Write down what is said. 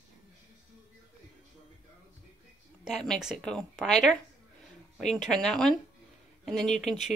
That makes it go brighter. Or you can turn that one, and then you can choose.